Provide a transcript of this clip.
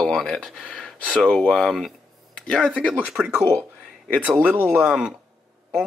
On it. So yeah, I think it looks pretty cool. It's a little